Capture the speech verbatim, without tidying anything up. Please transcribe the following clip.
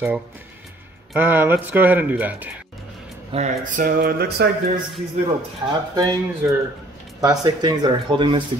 So uh, let's go ahead and do that. All right, so it looks like there's these little tab things or plastic things that are holding this together.